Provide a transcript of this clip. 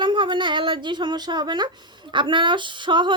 হবে না, অ্যালার্জি সমস্যা হবে না। আপনারা সহজ।